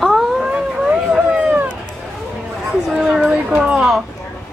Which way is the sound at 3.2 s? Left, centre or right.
Right.